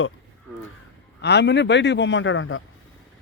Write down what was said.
ఆమెని బయటికి పొమ్మంటాడంట.